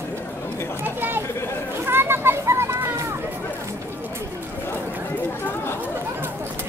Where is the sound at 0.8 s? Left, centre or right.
Right.